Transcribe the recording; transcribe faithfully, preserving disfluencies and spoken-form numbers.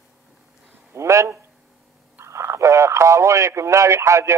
من خاڵۆیەکم ناوی حاجی.